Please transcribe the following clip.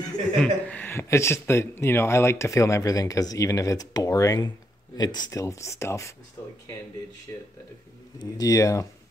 It's just that, you know, I like to film everything because even if it's boring, it's still stuff. It's still like candid shit that if you need to use. Yeah.